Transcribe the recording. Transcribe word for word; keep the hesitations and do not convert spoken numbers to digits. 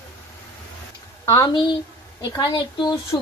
আমি এখানে একটু।